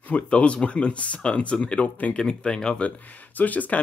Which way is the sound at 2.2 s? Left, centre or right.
Centre.